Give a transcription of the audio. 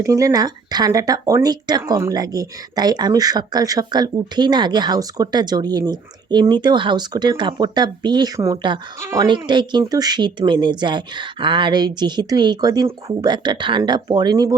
নিলে না ঠান্ডাটা অনেকটা কম লাগে। তাই আমি সকাল সকাল উঠেই না আগে হাউস কোটটা জড়িয়ে নিই। এমনিতেও হাউস কোটের কাপড়টা বেশ মোটা, অনেকটাই কিন্তু শীত মেনে যায়। আর যেহেতু এই কদিন খুব একটা ঠান্ডা পড়েনি।